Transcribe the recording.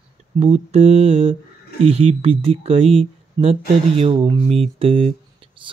भूत, इही विधि कही न धरियो मीत।